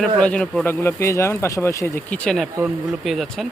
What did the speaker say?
প্রয়োজনীয় প্রোডাক্টগুলো পেয়ে যাবেন। পাশাপাশি এই যে কিচেন অ্যাপ্রনগুলো পেয়ে যাচ্ছেন।